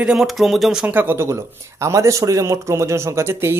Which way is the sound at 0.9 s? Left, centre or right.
Right.